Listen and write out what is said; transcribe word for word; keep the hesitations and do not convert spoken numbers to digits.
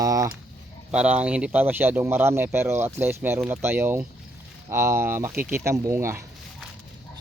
Parang hindi pa masyadong marami, pero at least meron na tayong uh, makikitang bunga.